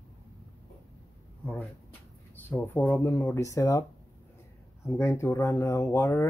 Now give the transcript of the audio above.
All right, so four of them already set up. I'm going to run water.